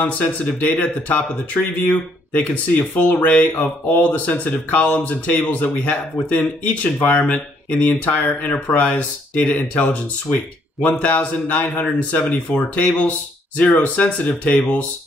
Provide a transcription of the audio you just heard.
Sensitive data at the top of the TreeView. They can see a full array of all the sensitive columns and tables that we have within each environment in the entire Enterprise Data Intelligence Suite. 1,974 tables, 0 sensitive tables.